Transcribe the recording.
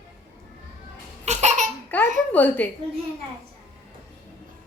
काय पण बोलते. पण हे नाही.